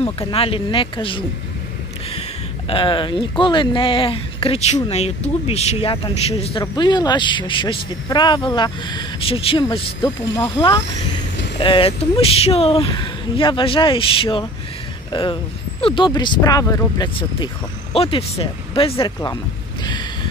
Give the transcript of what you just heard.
Каналі не кажу. Ніколи не кричу на Ютубі, що я там щось зробила, що щось відправила, що чимось допомогла. Тому що я вважаю, що ну, добрі справи робляться тихо. От і все, без реклами.